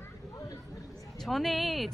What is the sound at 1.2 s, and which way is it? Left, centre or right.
Speech, centre.